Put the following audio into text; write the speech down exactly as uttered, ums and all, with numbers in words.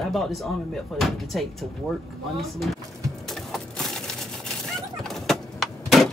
I bought this almond milk for them to take to work, honestly.